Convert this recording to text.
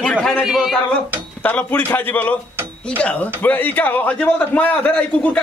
पूरी खाए ना जीबलो तारलो तारलो पूरी खाए जीबलो। ई का हो? ई का हो? हजी बोल तक माया धर ई कुकुर।